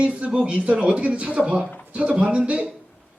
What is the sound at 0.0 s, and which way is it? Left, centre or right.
Speech, right.